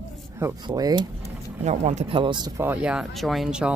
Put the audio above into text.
Hopefully. I don't want the pillows to fall. Yeah, Joy and Gel.